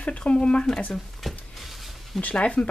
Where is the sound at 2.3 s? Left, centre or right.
Left.